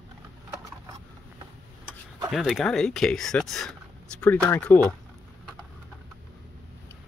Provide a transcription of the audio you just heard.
Yeah, they got a case. It's pretty darn cool.